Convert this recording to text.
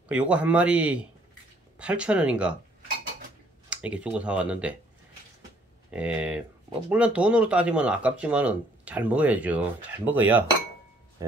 요거 한 마리 8,000원인가 이렇게 주고 사왔는데, 뭐 물론 돈으로 따지면 아깝지만은 잘 먹어야죠. 잘 먹어야.